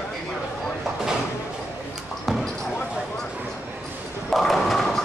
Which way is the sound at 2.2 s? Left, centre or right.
Centre.